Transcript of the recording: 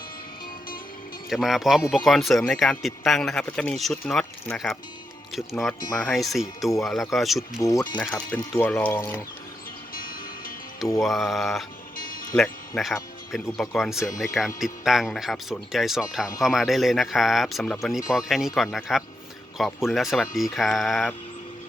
จะมาพร้อมอุปกรณ์เสริมในการติดตั้งนะครับ ก็จะมีชุดน็อตนะครับ ชุดน็อตมาให้ 4 ตัว แล้วก็ชุดบูทนะครับ เป็นตัวรอง ตัว rack นะครับ เป็นอุปกรณ์เสริมในการติดตั้งนะครับ สนใจสอบถามเข้ามาได้เลยนะครับสำหรับวันนี้พอแค่นี้ก่อนนะครับ ขอบคุณและสวัสดีครับ